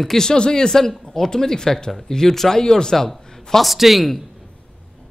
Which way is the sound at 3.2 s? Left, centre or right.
Centre.